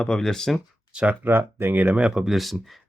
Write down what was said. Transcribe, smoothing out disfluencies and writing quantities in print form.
Yapabilirsin? Çakra dengeleme yapabilirsin.